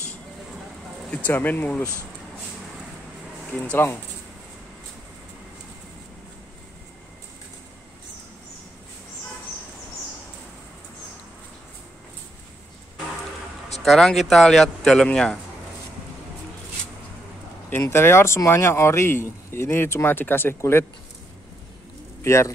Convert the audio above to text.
Dijamin mulus. Kinclong. Sekarang kita lihat dalamnya. Interior semuanya ori. Ini cuma dikasih kulit biar